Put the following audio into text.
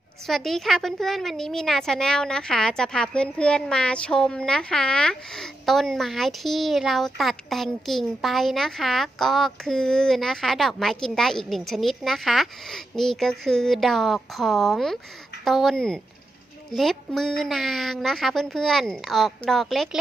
สวัสดีค่ะเพื่อนๆ วันนี้มีนาชาแนลนะคะ จะพาเพื่อนๆมาชมนะคะ ต้นไม้ที่เราตัดแต่งกิ่งไปนะคะ ก็คือนะคะ ดอกไม้กินได้อีกหนึ่งชนิดนะคะ นี่ก็คือดอกของต้น เล็บมือนางนะคะ เพื่อนๆ ออกดอกเล็ก